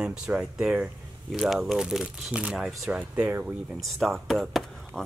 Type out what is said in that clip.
Lamps right there. You got a little bit of key knives right there. We even stocked up on